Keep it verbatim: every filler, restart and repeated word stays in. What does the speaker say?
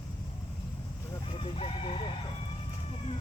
Mga probinsya siguro ako.